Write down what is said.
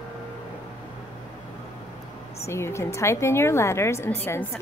So you can type in your letters and send.